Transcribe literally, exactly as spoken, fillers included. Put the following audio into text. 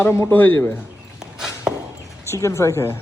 আরো মোটো হয়ে যাবে চিকেন ফ্রাই খেয়ে।